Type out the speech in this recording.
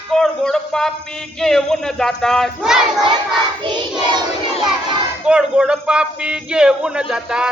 गोड गोड पापी घेऊन जातात, गोड गोड पापी घेऊन जातात.